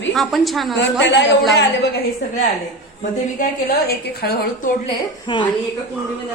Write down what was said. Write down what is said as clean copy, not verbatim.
हा पण छान असतो तर त्याला एवढे घरात लावून. आले बघा, हे सगळे आले. मग ते मी काय केलं, एक एक हळूहळू तोडले आणि एका कुंडीमध्ये.